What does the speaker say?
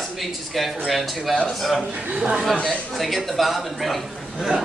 Speeches go for around 2 hours. Okay, so get the barman ready.